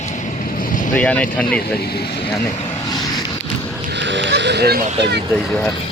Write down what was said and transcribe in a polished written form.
પ્રિયાને ઠંડી ચડી ગઈ છે આને. તો જય માતાજી, જય જોહાર.